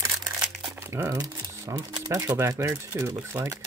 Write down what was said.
Uh-oh, something special back there too, it looks like.